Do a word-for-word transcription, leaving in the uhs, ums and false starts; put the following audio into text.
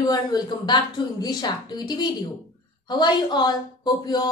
Everyone, welcome back to English activity video. How are you all? Hope you